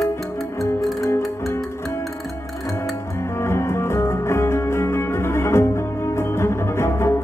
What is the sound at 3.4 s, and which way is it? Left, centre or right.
Music, left.